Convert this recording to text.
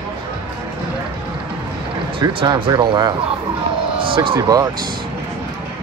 Two times, look at all that. 60 bucks.